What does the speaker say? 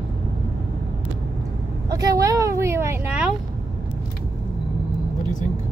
Okay, where are we right now? What do you think?